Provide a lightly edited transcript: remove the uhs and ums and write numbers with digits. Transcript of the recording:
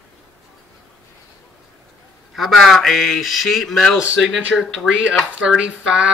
How about a sheet metal signature, 3 of 35.